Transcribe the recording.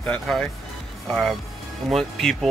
that high. I want people